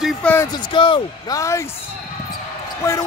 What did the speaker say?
Defense, let's go. Nice. Way to